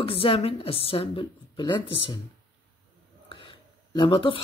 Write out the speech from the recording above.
Examine a sample of plant cell، لما تفحص.